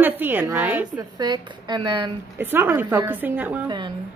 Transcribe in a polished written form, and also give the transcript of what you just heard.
The thin, right? The thick, and then it's not really focusing that well. Thin.